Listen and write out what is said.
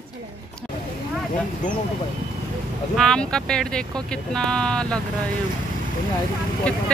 आम का पेड़ देखो कितना लग रहा है यहाँ, कितने।